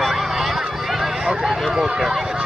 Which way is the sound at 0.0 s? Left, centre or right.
Centre.